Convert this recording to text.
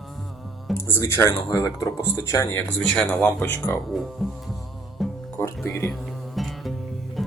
звичайного електропостачання, як звичайна лампочка у квартирі.